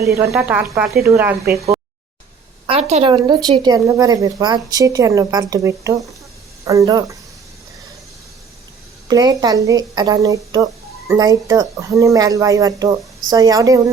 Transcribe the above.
ಇರುವಂಥ third party ದೂರ ಆಗಬೇಕು. ಆ ಥರ ಒಂದು ಚೀಟಿಯನ್ನು ಬರೀಬೇಕು. ಆ ಚೀಟಿಯನ್ನು ಬರೆದು ಬಿಟ್ಟು ಒಂದು ಪ್ಲೇಟಲ್ಲಿ ಅದನ್ನು ಇಟ್ಟು, ನೈಟ್ ಹುಣ್ಣಿಮೆ ಅಲ್ವಾ ಇವತ್ತು, ಸೊ ಯಾವುದೇ.